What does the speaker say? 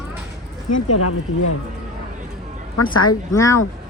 เฮียนเจ้าดับเลยติเอ้ย มันสายยาว